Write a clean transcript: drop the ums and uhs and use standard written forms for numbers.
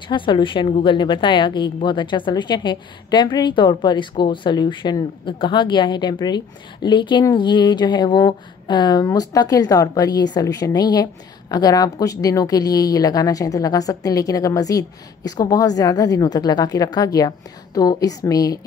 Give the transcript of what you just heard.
अच्छा solution Google ने बताया कि एक बहुत अच्छा सोल्यूशन है। टेम्प्रेरी तौर पर इसको सोल्यूशन कहा गया है टेम्प्रेरी, लेकिन ये जो है वो मुस्तकिल तौर पर ये सोल्यूशन नहीं है। अगर आप कुछ दिनों के लिए ये लगाना चाहें तो लगा सकते हैं, लेकिन अगर मज़ीद इसको बहुत ज़्यादा दिनों तक लगा के रखा गया तो इसमें।